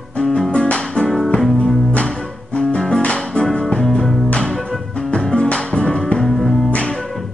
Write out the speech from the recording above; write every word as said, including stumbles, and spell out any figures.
(no speech)